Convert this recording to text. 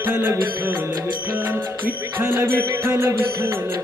Vitthal Vitthal Vitthal Vitthal Vitthal.